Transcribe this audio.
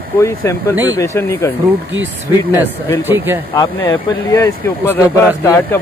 कोई sample preparation नहीं करनी। फ्रूट की स्वीटनेस, ठीक है। आपने एप्पल लिया, इसके ऊपर रखा, स्टार्ट का।